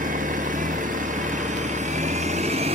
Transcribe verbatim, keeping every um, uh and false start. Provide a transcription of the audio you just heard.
(no speech)